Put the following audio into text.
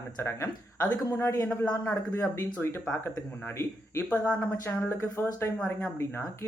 ஆரம்பிச்சுறாங்க. அதுக்கு முன்னாடி என்னவெல்லாம் நடக்குது அப்படின்னு சொல்லிட்டு பார்க்கறதுக்கு முன்னாடி இப்போதான் நம்ம சேனலுக்கு ஃபர்ஸ்ட் டைம் வரீங்க அப்படின்னா